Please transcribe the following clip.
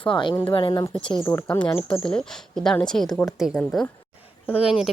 എന്ത് വേണമെങ്കിലും നമുക്ക് ചെയ്ത് കൊടുക്കാം. ഞാനിപ്പോൾ ഇതിൽ ഇതാണ് ചെയ്ത് കൊടുത്തേക്കുന്നത്. അത് കഴിഞ്ഞിട്ട്.